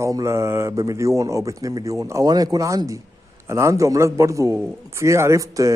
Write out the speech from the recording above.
عملة ب1 مليون أو ب2 مليون، أو أنا يكون عندي عملات برضو. في عرفت.